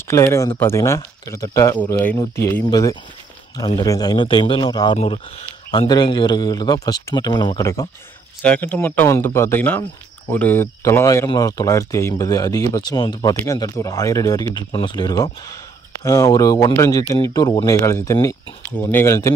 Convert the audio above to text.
லேயரே வந்து பார்த்திங்கன்னா கிட்டத்தட்ட ஒரு 550 அந்த ரேஞ்ச், 550 இல்லை ஒரு 600 அந்த ரேஞ்ச் வரைக்கும் தான் ஃபஸ்ட் மட்டுமே நமக்கு கிடைக்கும். செகண்ட் மட்டும் வந்து பார்த்திங்கன்னா ஒரு 900 இல்லை ஒரு 950 அதிகபட்சமாக வந்து பார்த்திங்கன்னா இந்த இடத்துல ஒரு 1000 அடி வரைக்கும் ட்ரில் பண்ண சொல்லியிருக்கோம். ஒரு 1.5 இன்ச்சு தண்ணி டு ஒரு 1.25 இன்ச்சு தண்ணி, ஒரு 1.25 இன்ச்சு தண்ணி.